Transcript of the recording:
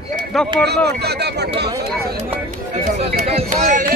2 por 2.